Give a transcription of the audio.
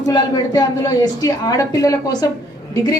గురుకులాలు పెడితే అందులో ఎస్టీ ఆడపిల్లల కోసం డిగ్రీ.